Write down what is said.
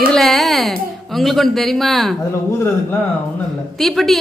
இதுல உங்களுக்கு ஒன்று தெரியுமா? அதுல ஊதுறதுக்குலாம் ஒண்ணும் இல்ல. தீப்பெட்டி.